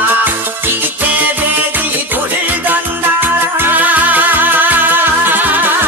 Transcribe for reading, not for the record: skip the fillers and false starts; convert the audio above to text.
이태백이 돌던 나라.